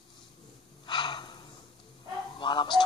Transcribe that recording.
While I was